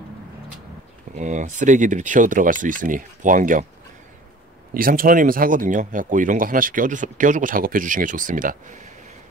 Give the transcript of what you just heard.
쓰레기들이 튀어 들어갈 수 있으니 보안경 2, 3천원이면 사거든요. 그래갖고 이런 거 하나씩 껴주고 작업해 주시는 게 좋습니다.